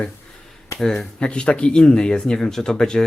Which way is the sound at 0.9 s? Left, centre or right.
Left.